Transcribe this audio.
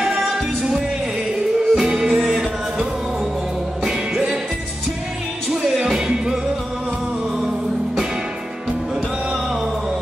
This way, and I know that this change will come. No.